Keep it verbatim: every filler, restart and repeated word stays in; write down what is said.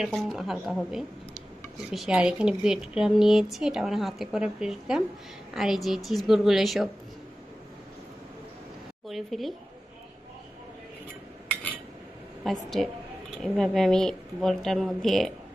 এরকম হালকা হবে, খুব বেশি। আর এখানে ব্রেড ক্রাম নিয়েছি, এটা আমার হাতে করা ব্রেড ক্রাম। আর এই যে চিজ বোর্ডগুলো সব করে ফেলি। ফার্স্টে এভাবে আমি বলটার মধ্যে।